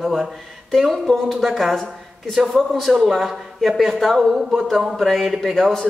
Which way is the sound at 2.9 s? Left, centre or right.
Centre.